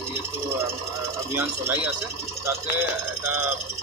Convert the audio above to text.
যিটো অভিযান চলাই আছে, তাতে এটা।